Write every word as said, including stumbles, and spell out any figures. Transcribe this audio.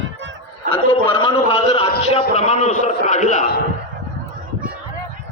आणि तो परमाणु हा जर आजच्या प्रमाणानुसार काढला.